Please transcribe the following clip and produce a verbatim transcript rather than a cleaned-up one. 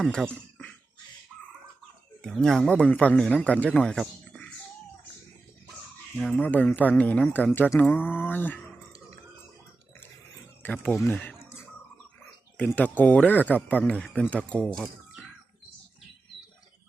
ครับ เดี๋ยวย่างมาเบิ่งฟังนี่น้ำกันจักหน่อยครับ ย่างมาเบิ่งฟังนี่น้ำกันจักหน่อย ครับผมนี่ เป็นตะโกเด้อครับฟังนี่เป็นตะโกครับ